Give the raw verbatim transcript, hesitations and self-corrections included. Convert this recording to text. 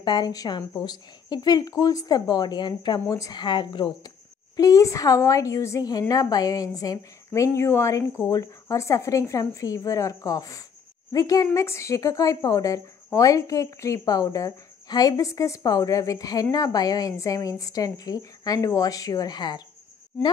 Repairing shampoos. It will cools the body and promotes hair growth. Please avoid using henna bioenzyme when you are in cold or suffering from fever or cough. We can mix shikakai powder, oil cake tree powder, hibiscus powder with henna bioenzyme instantly and wash your hair. Now